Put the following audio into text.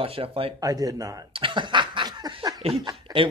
Watch that fight? I did not. It